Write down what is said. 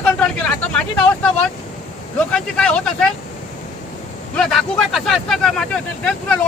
Control केलं. आता माझीच अवस्था बघ, लोकांची काय होत असेल. तुला दाखवू काय कसं असतं का माझ्या? तुला.